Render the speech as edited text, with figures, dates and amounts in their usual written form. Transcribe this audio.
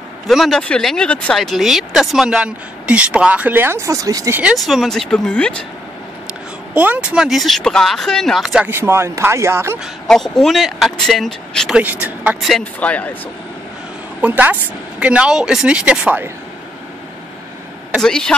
Wenn man dafür längere Zeit lebt, dass man dann die Sprache lernt, was richtig ist, wenn man sich bemüht. Und man diese Sprache nach, sag ich mal, ein paar Jahren auch ohne Akzent spricht. Akzentfrei also. Und das genau ist nicht der Fall. Also ich